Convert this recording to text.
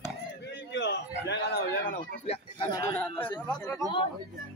Ya he ganado, ya he ganado. Ya, ganado.